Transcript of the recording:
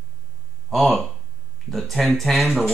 Oh, the 10-10, the